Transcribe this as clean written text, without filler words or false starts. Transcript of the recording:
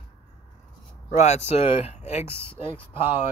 Right, so XPower